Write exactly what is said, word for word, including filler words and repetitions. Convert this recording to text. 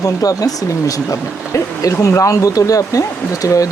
পর্যন্ত আপনি sealing machine পাবেন। এরকম রাউন্ড বোতলে আপনি জাস্ট এভাবে।